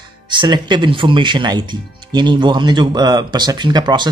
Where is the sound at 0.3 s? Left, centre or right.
Centre.